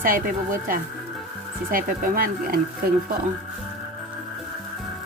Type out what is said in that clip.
ใส่ไปบ่เบิดจ้ะ สิใส่ไปประมาณอันครึ่งฟอง